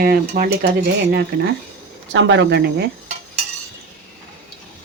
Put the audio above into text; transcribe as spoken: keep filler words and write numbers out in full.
ಬಾಣಲಿ ಕಾದಿದೆ, ಎಣ್ಣೆ ಹಾಕೋಣ ಸಾಂಬಾರು ಒಗ್ಗರಣೆಗೆ.